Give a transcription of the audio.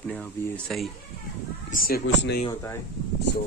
अपने आप ये सही, इससे कुछ नहीं होता है। सो।